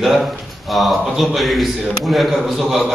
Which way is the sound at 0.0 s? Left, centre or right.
Centre.